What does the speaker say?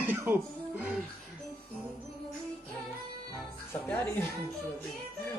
Tapi ada ini.